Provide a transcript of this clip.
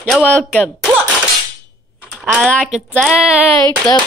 You're welcome. I like to take the.